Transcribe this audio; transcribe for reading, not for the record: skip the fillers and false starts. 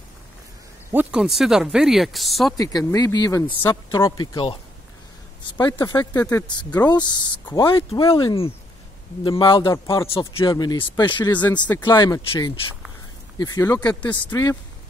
would consider very exotic and maybe even subtropical, despite the fact that it grows quite well in the milder parts of Germany, especially since the climate change. If you look at this tree,